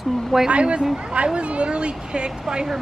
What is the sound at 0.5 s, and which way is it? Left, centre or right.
A child's voice, right.